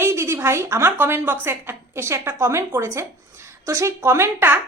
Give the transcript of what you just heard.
এই দিদি ভাই আমার কমেন্ট বক্সে এসে একটা কমেন্ট করেছে, তো সেই কমেন্টটা